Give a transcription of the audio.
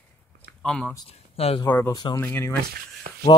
Almost. That was horrible filming anyways. Well,